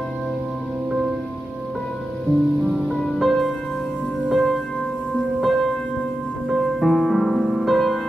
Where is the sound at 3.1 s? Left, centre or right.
Centre.